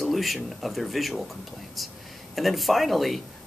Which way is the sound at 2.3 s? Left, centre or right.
Centre.